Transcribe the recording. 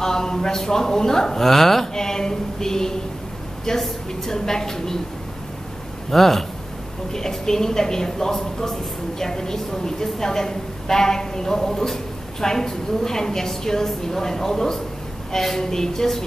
Restaurant owner, and they just returned back to me. Okay, explaining that we have lost because it's in Japanese, so we just tell them back, all those, trying to do hand gestures, and all those, and they just.